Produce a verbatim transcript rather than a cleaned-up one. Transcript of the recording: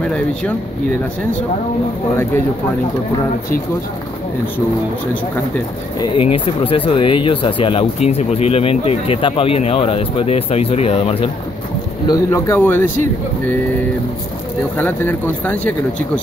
Primera división y del ascenso, para que ellos puedan incorporar chicos en sus, en sus canteras. En este proceso de ellos hacia la U quince posiblemente, ¿qué etapa viene ahora después de esta visoría, don Marcelo? Lo, lo acabo de decir, eh, de ojalá tener constancia que los chicos